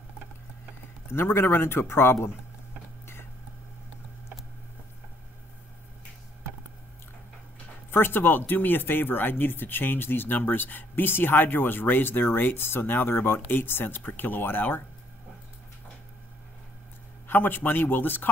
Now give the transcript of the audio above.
And then we're going to run into a problem. First of all, do me a favor. I needed to change these numbers. BC Hydro has raised their rates, so now they're about 8 cents per kilowatt hour. How much money will this cost?